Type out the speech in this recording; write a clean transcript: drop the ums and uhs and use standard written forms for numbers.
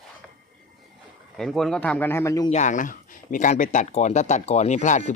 เห็นคนก็ทำกันให้มันยุ่งยากนะ มีการไปตัดก่อนถ้าตัดก่อนนี่พลาดคือ